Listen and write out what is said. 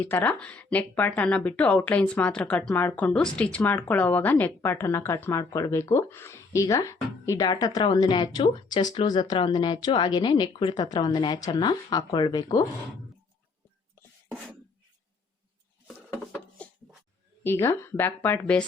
ಈ ಥರ ನೆಕ್ ಪಾರ್ಟನ್ನು ಬಿಟ್ಟು ಔಟ್ಲೈನ್ಸ್ ಮಾತ್ರ ಕಟ್ ಮಾಡಿಕೊಂಡು ಸ್ಟಿಚ್ ಮಾಡ್ಕೊಳ್ಳೋವಾಗ ನೆಕ್ ಪಾರ್ಟನ್ನು ಕಟ್ ಮಾಡ್ಕೊಳ್ಬೇಕು. ಈಗ ಈ ಡಾಟ್ ಹತ್ರ ಒಂದು ನ್ಯಾಚು, ಚೆಸ್ಟ್ ಲೂಸ್ ಹತ್ರ ಒಂದು ನ್ಯಾಚು, ಹಾಗೆಯೇ ನೆಕ್ ವಿಡ್ತ್ ಹತ್ರ ಒಂದು ನ್ಯಾಚನ್ನು ಹಾಕ್ಕೊಳ್ಬೇಕು. ಈಗ back part base.